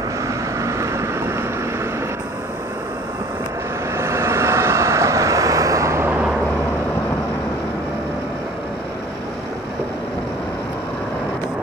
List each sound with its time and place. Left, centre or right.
0.6 s vehicle: right
3.9 s vehicle: right
6.0 s vehicle: centre